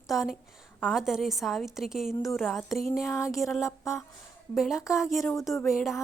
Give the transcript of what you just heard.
ಆದರೆ ಸಾವಿತ್ರಿಗೆ ಇಂದು ರಾತ್ರಿನೇ ಆಗಿರಲಪ್ಪ, ಬೆಳಕಾಗಿರುವುದು ಬೇಡ.